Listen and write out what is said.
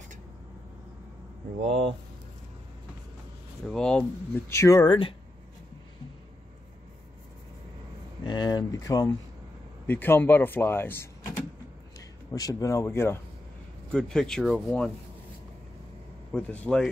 They've all matured and become butterflies. Wish I'd been able to get a good picture of one with his leg.